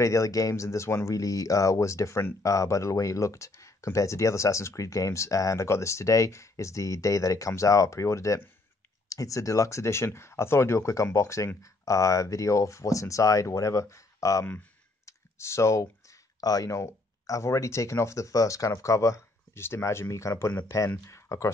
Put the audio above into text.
The other games, and this one really was different by the way it looked compared to the other Assassin's Creed games. And I got this today. It's the day that it comes out. I pre-ordered it. It's a deluxe edition. I thought I'd do a quick unboxing video of what's inside, whatever. You know, I've already taken off the first kind of cover. Just imagine me kind of putting a pen across.